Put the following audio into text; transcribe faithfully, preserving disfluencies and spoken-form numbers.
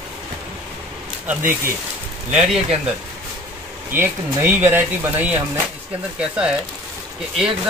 अब देखिए लहरिए के अंदर एक नई वैरायटी बनाई है हमने। इसके अंदर कैसा है कि एकदम।